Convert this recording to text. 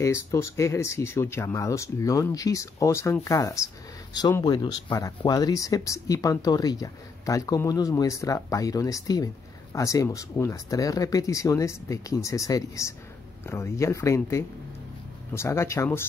Estos ejercicios llamados lunges o zancadas son buenos para cuádriceps y pantorrilla, tal como nos muestra Byron Steven. Hacemos unas 3 repeticiones de 15 series. Rodilla al frente, nos agachamos.